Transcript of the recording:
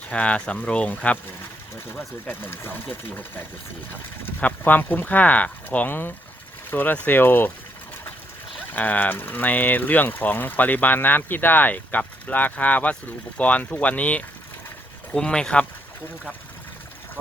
ชาสำโรงครับ ผมเบอร์โทรก็0812746874ครับ ครับความคุ้มค่าของโซลาร์เซลล์ ในเรื่องของปริมาณน้ำที่ได้กับราคาวัสดุอุปกรณ์ทุกวันนี้ คุ้มไหมครับ คุ้มครับ